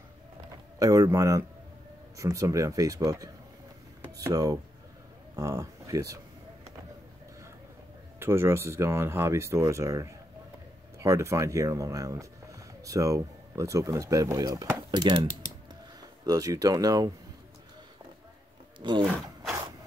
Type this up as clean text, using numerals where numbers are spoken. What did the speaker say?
I ordered mine from somebody on Facebook. So, because Toys R Us is gone, hobby stores are hard to find here on Long Island. So let's open this bad boy up. Again, for those of you who don't know,